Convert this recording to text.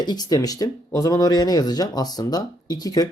X demiştim. O zaman oraya ne yazacağım? Aslında 2 kök.